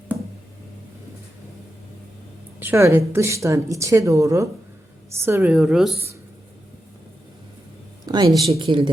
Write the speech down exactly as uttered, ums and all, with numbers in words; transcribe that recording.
Şöyle dıştan içe doğru sarıyoruz. Aynı şekilde.